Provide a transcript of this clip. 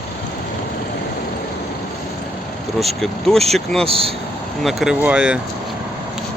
Трошки дощик нас накриває.